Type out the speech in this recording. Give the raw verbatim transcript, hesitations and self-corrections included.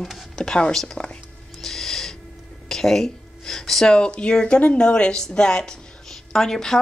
The power supply. Okay, so you're gonna notice that on your power